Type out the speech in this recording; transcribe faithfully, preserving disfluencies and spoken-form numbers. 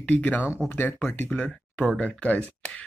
gram of that particular product, guys.